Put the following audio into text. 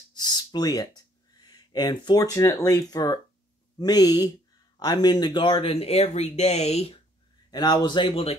split. And fortunately for me, I'm in the garden every day, and I was able to